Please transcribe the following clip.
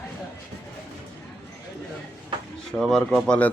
সবার কপালে।